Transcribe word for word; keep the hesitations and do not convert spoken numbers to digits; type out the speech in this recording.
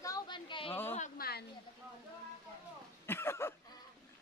Kauban kay Oo. Luhag man.